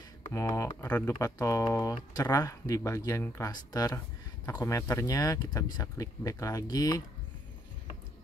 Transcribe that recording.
Mau redup atau cerah di bagian cluster takometernya, kita bisa klik back lagi.